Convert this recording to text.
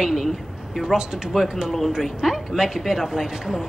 You're rostered to work in the laundry. Hey? You can make your bed up later. Come along.